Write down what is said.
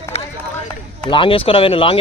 Long వేసుకోరా Venu, long.